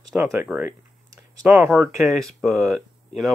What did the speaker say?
It's not that great. It's not a hard case, but you know